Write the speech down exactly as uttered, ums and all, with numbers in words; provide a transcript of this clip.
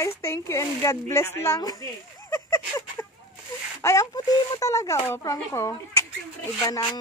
Guys, thank you and God bless lang. Ay, ang puti mo talaga, oh, Franco. Iba na ang